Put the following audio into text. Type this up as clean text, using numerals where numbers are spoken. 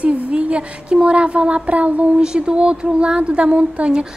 Via, que morava lá para longe, do outro lado da montanha.